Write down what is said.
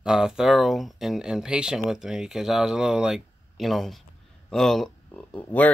thorough and patient with me, because I was a little, like, you know, a little worried.